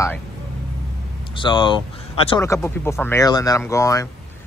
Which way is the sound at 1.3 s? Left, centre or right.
Centre.